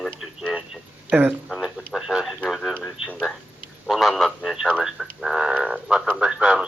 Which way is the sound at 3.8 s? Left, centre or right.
Centre.